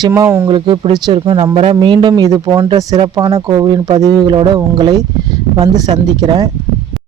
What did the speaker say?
நிச்சயமாக உங்களுக்கு பிடிச்சிருக்கும் நம்புகிறேன். மீண்டும் இது போன்ற சிறப்பான கோவிலின் பதிவுகளோடு உங்களை வந்து சந்திக்கிறேன்.